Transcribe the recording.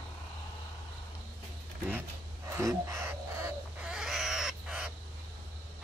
Đấy.